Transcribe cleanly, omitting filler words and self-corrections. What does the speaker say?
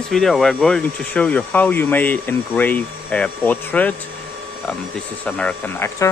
This video we're going to show you how you may engrave a portrait. This is American actor.